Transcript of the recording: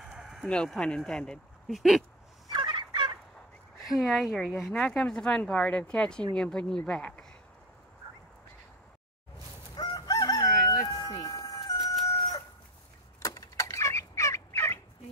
No pun intended. Yeah, I hear you. Now comes the fun part of catching you and putting you back. All right, let's see.